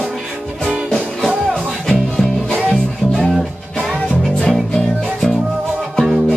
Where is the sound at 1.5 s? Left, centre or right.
Centre.